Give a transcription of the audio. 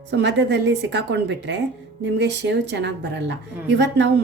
So ಮಧ್ಯದಲ್ಲಿ ಸಿಕ್ಕಾಕೊಂಡ್ಬಿಟ್ರೆ ನಿಮಗೆ shave ಚೆನ್ನಾಗಿ ಬರಲ್ಲ. ಇವತ್ತು ನಾವು.